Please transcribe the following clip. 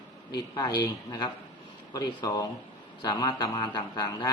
รีดผ้าเองนะครับ ข้อที่ 2 สามารถทำงานต่างๆได้